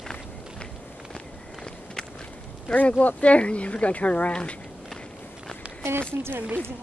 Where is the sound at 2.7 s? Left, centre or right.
Left.